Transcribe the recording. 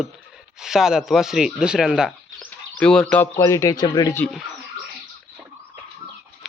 सहा दात वासरी, दुसऱ्यांदा, pure top quality ब्रीडची.